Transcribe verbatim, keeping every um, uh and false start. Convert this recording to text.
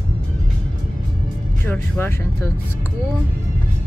George Washington School.